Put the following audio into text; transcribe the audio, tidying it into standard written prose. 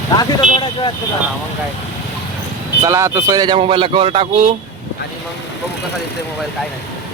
दाखवतो थोड्याच वेळात तुला. हा, मग काय, चला आता सोयऱ्याच्या मोबाईलला कवर टाकू आणि मग बघू कसा दिसतोय मोबाईल, काय नाही.